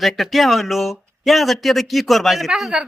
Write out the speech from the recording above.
একটা টিয়া হইলো, 1000 টিয়াতে কি করবা আজকে? 5000।